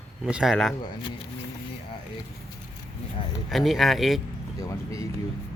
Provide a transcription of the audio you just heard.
ไม่ใช่ละ เอออันนี้ RX นี่ RX อันนี้ RX เดี๋ยวมันจะมีอีกอยู่